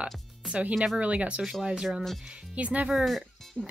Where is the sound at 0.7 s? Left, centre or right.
Centre.